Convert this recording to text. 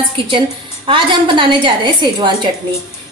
Kitchen. आज हम बनाने जा रहे हैं शेजवान चटनी।